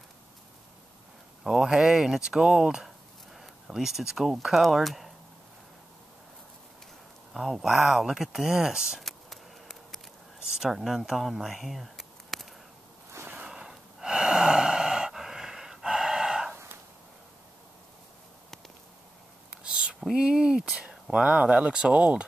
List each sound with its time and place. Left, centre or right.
1.4 s speech: centre
7.3 s speech: centre
9.0 s a sound: centre
10.5 s speech: centre
13.5 s gasp: centre
19.5 s a sound: centre
20.9 s speech: centre